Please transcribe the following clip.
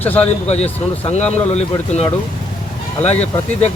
సాధింపుగా చేస్తున్నాడు, సంఘంలో లొల్లి పెడుతున్నాడు. అలాగే ప్రతి దగ్గర.